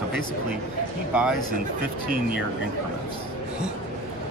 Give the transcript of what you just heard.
So basically, he buys in 15-year increments.